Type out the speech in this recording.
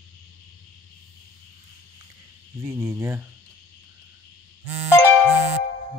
Quý vị nhìn nhé.